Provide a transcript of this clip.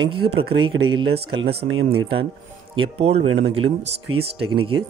ലൈംഗിക പ്രക്രിയക്കിടയിൽ സ്ഖലന സമയം നീട്ടാൻ എപ്പോൾ വേണമെങ്കിലും സ്ക്വീസ് ടെക്നിക്ക്.